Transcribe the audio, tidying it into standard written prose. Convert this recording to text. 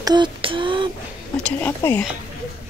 Tutup. Mau cari apa ya?